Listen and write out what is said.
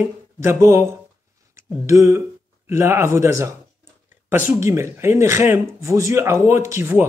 D'abord de la Avodazara. Pasuk Gimel, Einechem, vos yeux arot qui voient.